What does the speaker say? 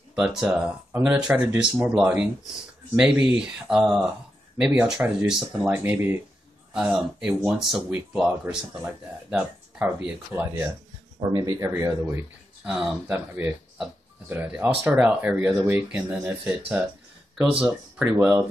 But I'm going to try to do some more blogging. Maybe I'll try to do something like maybe a once a week blog or something like that. That'd probably be a cool idea. Or maybe every other week. That might be a good idea. I'll start out every other week, and then if it goes up pretty well,